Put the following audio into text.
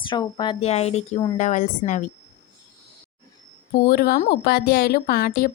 ఉపాధ్యాయుడికి ఉండవలసినవి. పూర్వం ఉపాధ్యాయులు పాఠ్య.